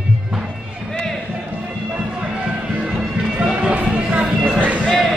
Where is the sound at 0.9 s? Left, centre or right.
Centre.